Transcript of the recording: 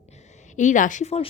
এই রাশিফল।